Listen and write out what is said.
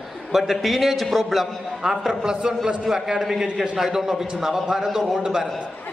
But the teenage problem after plus 1, plus 2 academic education, I don't know which Nava Bharat or Old Bharat.